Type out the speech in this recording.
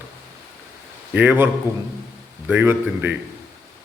ഏവർക്കും ദൈവത്തിന്റെ.